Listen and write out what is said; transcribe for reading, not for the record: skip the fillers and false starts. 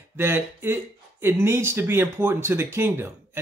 That it needs to be important to the kingdom.